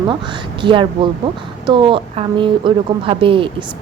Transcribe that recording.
কি আর বলবো। তো আমি ওইরকমভাবে।